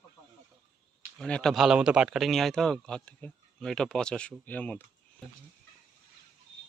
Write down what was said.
মানে একটা ভালো মতো পাটকাঠি নিয়ে আয় তো ঘর থেকে, ওইটা পচা এর মতো।